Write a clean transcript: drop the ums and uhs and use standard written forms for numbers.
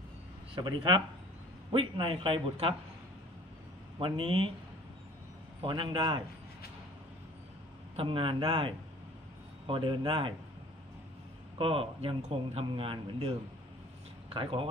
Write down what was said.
สวัสดีครับ วินัยไกรบุตรครับ วันนี้ พอนั่งได้ ทำงานได้ พอเดินได้ ก็ยังคงทำงานเหมือนเดิม ขายของ